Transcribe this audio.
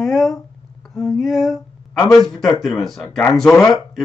강요 한 번씩 부탁드리면서 강소라.